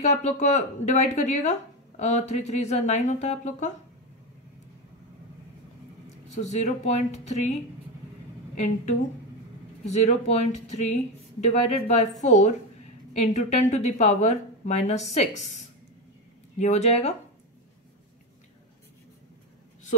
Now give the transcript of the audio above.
का आप लोग का डिवाइड करिएगा, 3 3 9 होता है आप लोग का। So 0.3 into 0.3 divided by 4 into 10 to the power -6 ये हो जाएगा। सो।